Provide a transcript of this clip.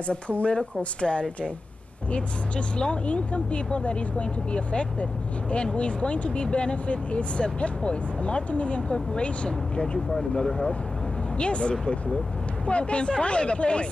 As a political strategy. It's just low-income people that is going to be affected, and who is going to be benefit is Pep Boys, a multi-million corporation. Can't you find another house? Yes. Another place to live? You can Well, that's not really the find place.